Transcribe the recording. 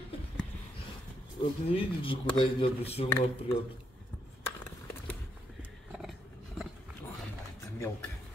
Вот не видит же, куда идет, и все равно прет. Ух, она это мелкая.